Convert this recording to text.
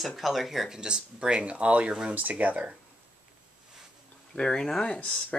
Of color here can just bring all your rooms together. Very nice.